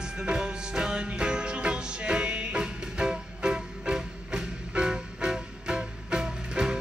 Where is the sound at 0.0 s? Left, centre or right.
Centre.